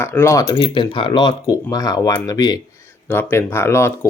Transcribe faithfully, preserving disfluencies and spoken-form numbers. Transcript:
รอดนะพี่เป็นพระรอดกุมหาวันนะพี่นะครับเป็นพระรอดกุ